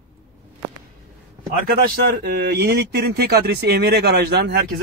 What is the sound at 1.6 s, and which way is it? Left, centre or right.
Speech, right.